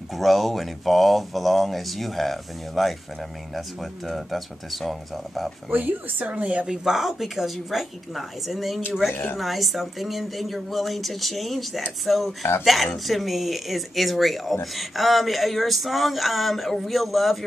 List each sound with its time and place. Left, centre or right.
0.1 s speech: centre
5.7 s speech: right
6.7 s speech: centre